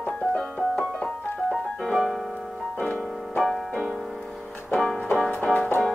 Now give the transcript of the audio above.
(no speech)